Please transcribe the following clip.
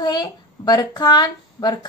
है बरखान।